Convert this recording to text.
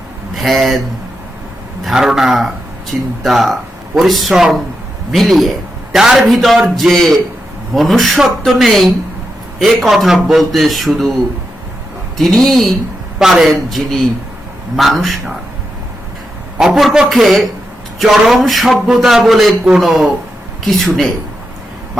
ধ্যান, ধারণা, চিন্তা, পরিশ্রম মিলিয়ে তার ভিতর যে মনুষ্যত্ব নেই, এ কথা বলতে শুধু তিনিই পারেন যিনি মানুষ নন। অপরপক্ষে চরম সভ্যতা বলে কোনো কিছু নেই।